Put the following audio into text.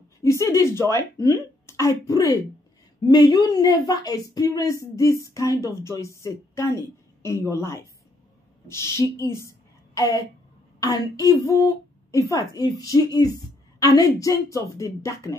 You see this Joy? I pray, may you never experience this kind of Joy Sekani in your life. She is an evil, in fact, if she is an agent of the darkness.